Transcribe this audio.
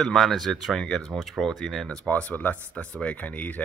Still manage it, trying to get as much protein in as possible. That's the way I kind of eat.